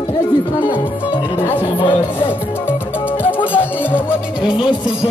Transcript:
Eji standard. It is too much. The most.